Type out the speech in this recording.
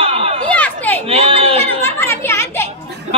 কি আসতে? হ্যাঁ।